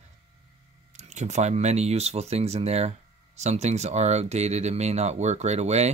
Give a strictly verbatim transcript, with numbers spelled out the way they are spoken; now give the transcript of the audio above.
You can find many useful things in there. Some things are outdated and may not work right away.